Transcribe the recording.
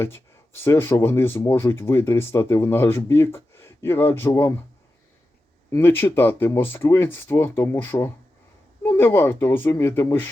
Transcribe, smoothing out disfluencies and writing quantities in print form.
Все, що вони зможуть видристати в наш бік. І раджу вам не читати москвинство, тому що, ну, не варто, розумієте, ми ж.